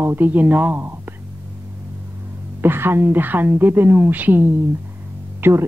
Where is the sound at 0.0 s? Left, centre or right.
Right.